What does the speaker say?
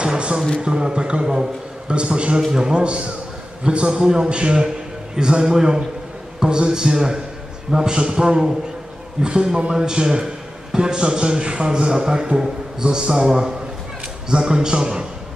Forsowi, który atakował bezpośrednio most, wycofują się i zajmują pozycję na przedpolu i w tym momencie pierwsza część fazy ataku została zakończona.